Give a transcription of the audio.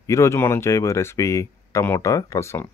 ఈరోజు మనం చేయబోయే రెసిపీ టమోటా రసం.